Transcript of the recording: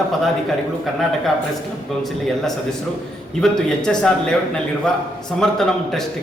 ಪದಾಧಿಕಾರಿಗಳು, Karnataka press club council ಎಲ್ಲ ಸದಸ್ಯರು ಇವತ್ತು HSR ಲೇಔಟ್ನಲ್ಲಿರುವ ಸಮರ್ಥನಂ ಟ್ರಸ್ಟ್.